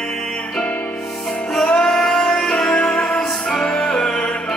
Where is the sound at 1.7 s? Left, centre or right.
Centre.